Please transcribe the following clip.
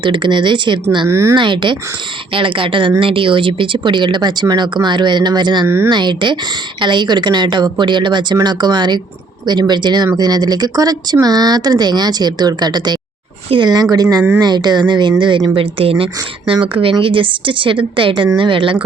കൊടുക്കുന്നത്. ചേർത്ത് നന്നായിട്ട് ഇളക്കാട്ടോ. നന്നായിട്ട് യോജിപ്പിച്ച് പൊടികളുടെ പച്ചമണമൊക്കെ മാറി വരണം വരെ നന്നായിട്ട് ഇളകി കൊടുക്കണം കേട്ടോ. അപ്പോൾ പൊടികളുടെ പച്ചമണമൊക്കെ മാറി വരുമ്പോഴത്തേനും നമുക്കിതിനകത്തിലേക്ക് കുറച്ച് മാത്രം തേങ്ങ ചേർത്ത് കൊടുക്കാം കേട്ടോ. ഇതെല്ലാം കൂടി നന്നായിട്ട് ഒന്ന് വെന്ത് വരുമ്പോഴത്തേന് നമുക്ക് വേണമെങ്കിൽ ജസ്റ്റ് ചെറുതായിട്ടൊന്ന് വെള്ളം.